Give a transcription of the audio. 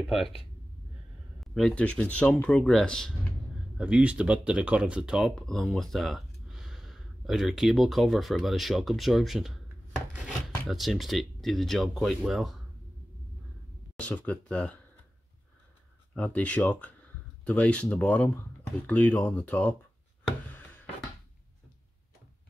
Pack. Right, there's been some progress. I've used the bit that I cut off the top along with the outer cable cover for a bit of shock absorption. That seems to do the job quite well. So I've got the anti-shock device in the bottom, I've it glued on the top.